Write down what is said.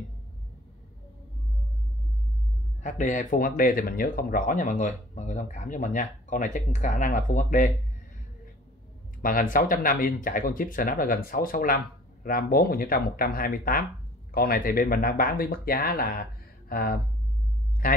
HD hay Full HD thì mình nhớ không rõ nha mọi người, mọi người thông cảm cho mình nha. Con này chắc khả năng là Full HD. Màn hình 6.5 inch, chạy con chip Snapdragon 665, RAM 4 của trong 128. Con này thì bên mình đang bán với mức giá là.